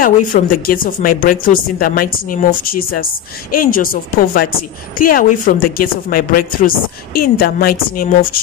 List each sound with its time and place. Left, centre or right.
0.0 s speech: left